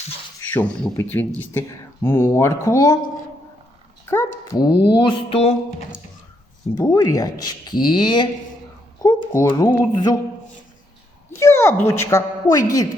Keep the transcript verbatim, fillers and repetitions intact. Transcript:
Що любить він їсти? Моркву, капусту, бурячки, кукурудзу, яблучка. Ой, дітки.